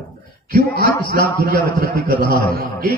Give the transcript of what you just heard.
क्यों आज इस्लाम दुनिया में तरक्की कर रहा है? एक।